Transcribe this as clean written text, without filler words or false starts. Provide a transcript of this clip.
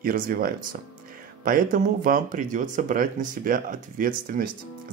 и развиваются. Поэтому вам придется брать на себя ответственность.